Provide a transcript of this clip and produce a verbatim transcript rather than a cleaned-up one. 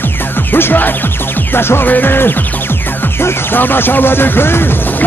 Respect, that's what we need. No matter what degree.